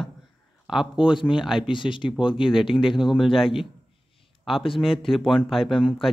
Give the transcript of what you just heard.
आपको इसमें IP64 की रेटिंग देखने को मिल जाएगी। आप इसमें 3.5 mm का।